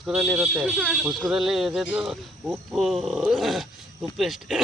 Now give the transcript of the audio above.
ಪುಸ್ತಕದಲ್ಲಿರುತ್ತೆ. ಪುಸ್ತಕದಲ್ಲಿ ಇದ್ದಿದ್ದು ಉಪ್ಪು ಉಪ್ಪು ಎಷ್ಟು.